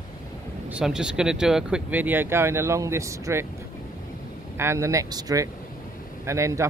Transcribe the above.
So I'm just going to do a quick video going along this strip and the next strip and end up